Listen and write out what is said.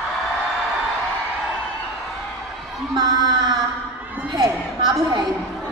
Mabuhay. Mabuhay.